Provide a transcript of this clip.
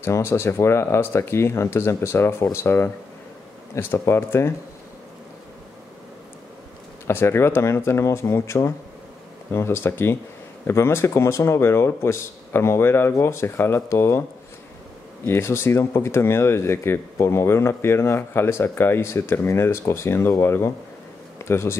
Tenemos hacia afuera hasta aquí antes de empezar a forzar esta parte. Hacia arriba también no tenemos mucho. Tenemos hasta aquí. El problema es que como es un overol, pues al mover algo se jala todo. Y eso sí da un poquito de miedo desde que por mover una pierna jales acá y se termine descosiendo o algo. Entonces eso sí.